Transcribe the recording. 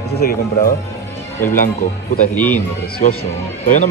Ese es el que he comprado. El blanco. Puta, es lindo, precioso. Todavía no me